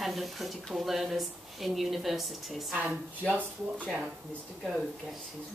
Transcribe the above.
Independent critical learners in universities. And just watch out, Mr. Gove gets his.